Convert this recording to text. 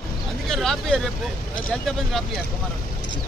అందుకే రాపియ రేపు దళిత బంధు రాపియ కుమార్.